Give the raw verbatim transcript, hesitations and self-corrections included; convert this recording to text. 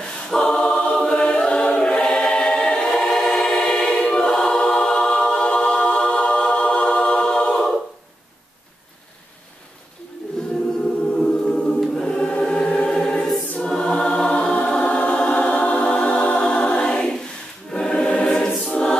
Over the rainbow. Bluebirds fly, birds fly.